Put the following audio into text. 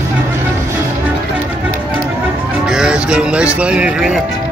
You guys got a nice line in here.